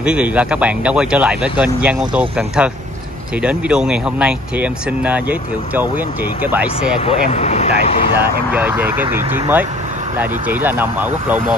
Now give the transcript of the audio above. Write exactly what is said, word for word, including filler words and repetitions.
Quý vị và các bạn đã quay trở lại với kênh Giang Ô tô Cần Thơ. Thì đến video ngày hôm nay thì em xin giới thiệu cho quý anh chị cái bãi xe của em. Hiện tại thì là em dời về cái vị trí mới, là địa chỉ là nằm ở quốc lộ một.